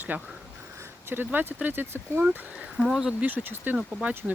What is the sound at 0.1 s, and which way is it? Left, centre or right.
Speech, right.